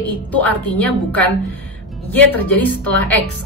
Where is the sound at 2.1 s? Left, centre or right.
Centre.